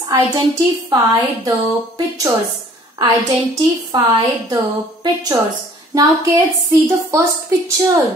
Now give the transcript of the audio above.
Identify the pictures. Identify the pictures. Now kids, see the first picture.